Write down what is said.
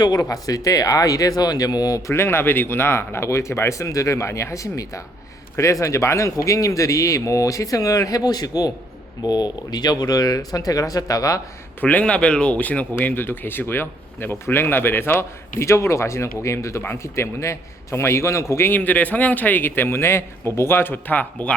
적으로 봤을 때 아, 이래서 이제 뭐 블랙라벨이구나 라고 이렇게 말씀들을 많이 하십니다. 그래서 이제 많은 고객님들이 뭐 시승을 해보시고 뭐 리저브를 선택을 하셨다가 블랙라벨로 오시는 고객님들도 계시고요. 네, 뭐 블랙라벨에서 리저브로 가시는 고객님들도 많기 때문에 정말 이거는 고객님들의 성향 차이이기 때문에 뭐 뭐가 좋다, 뭐가